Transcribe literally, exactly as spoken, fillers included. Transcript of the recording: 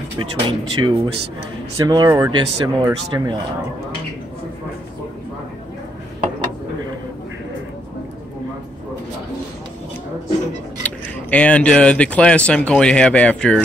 between two similar or dissimilar stimuli. And uh, the class I'm going to have after